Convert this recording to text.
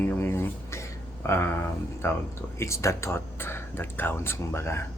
Yung tawag to, it's the thought that counts, kumbaga.